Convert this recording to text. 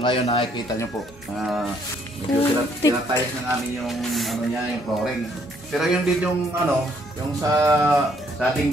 Ngayon nakikita nyo po, medyo tinatayos na namin yung ano niya, yung flooring. Pero yung din yung ano, yung sa ating.